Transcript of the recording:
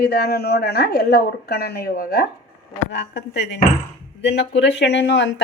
ವಿಧಾನ ನೋಡೋಣ. ಎಲ್ಲ ಹುರ್ಕೊಳ್ಳೋಣ. ಇವಾಗ ಹಾಕಂತ ಇದ್ದೀನಿ. ಇದನ್ನು ಕುರಶೆಣೆನೂ ಅಂತ.